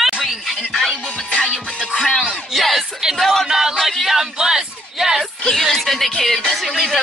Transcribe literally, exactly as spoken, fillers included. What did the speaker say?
Ring, and I will retire with the crown. Yes, and no, I'm not lucky, I'm blessed. Yes, He is vindicated. This really.